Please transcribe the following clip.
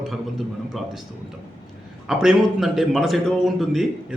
భగవంతుడు మనం ప్రార్థిస్తూ ఉంటాం. అప్పుడు ఏమవుతుందంటే మనసు ఎటో ఉంటుంది.